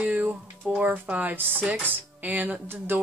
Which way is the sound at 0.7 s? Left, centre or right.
Right.